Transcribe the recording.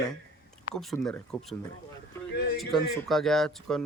खूप सुंदर आहे, खूप सुंदर आहे. चिकन सुका घ्या, चिकन.